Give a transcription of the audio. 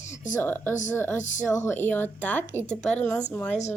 З оцього і отак, і тепер у нас майже.